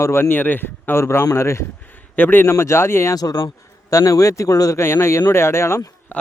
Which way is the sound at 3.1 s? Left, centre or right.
Left.